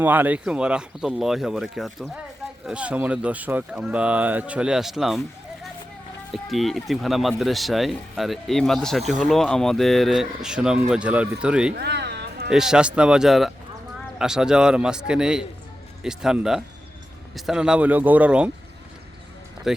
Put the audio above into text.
আলাইকুম রহমতুল্লাহ বরকাত। সম্মানিত দর্শক, আমরা চলে আসলাম একটি ইতিমখানা মাদ্রাসায়। আর এই মাদ্রাসাটি হলো আমাদের সুনামগঞ্জ জেলার ভিতরেই, এই সাচনা বাজার আসা যাওয়ার মাঝখানে স্থানটা না বলেও গৌরারং। তো।